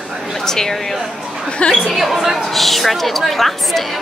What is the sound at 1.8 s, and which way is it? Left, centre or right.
Speech, centre.